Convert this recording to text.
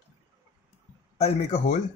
I'll make a hole.